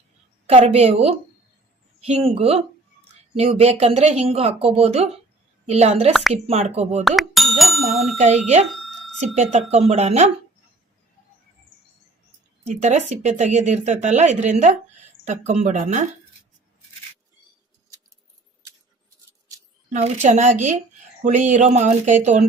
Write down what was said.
ಕರಿಬೇವು, ಹಿಂಗು. ನೀವು ಬೇಕಂದರೆ ಹಿಂಗು ಹಾಕ್ಕೋಬೋದು, ಇಲ್ಲಾಂದರೆ ಸ್ಕಿಪ್ ಮಾಡ್ಕೋಬೋದು. ಈಗ ಮಾವಿನಕಾಯಿಗೆ ಸಿಪ್ಪೆ ತಕ್ಕೊಂಬಿಡೋಣ. ಈ ಥರ ಸಿಪ್ಪೆ ತೆಗೆದಿರ್ತೈತಲ್ಲ, ಇದರಿಂದ ತಕ್ಕೊಂಬಿಡೋಣ. ನಾವು ಚೆನ್ನಾಗಿ ಹುಳಿ ಇರೋ ಮಾವಿನಕಾಯಿ ತೊಗೊಂಡು.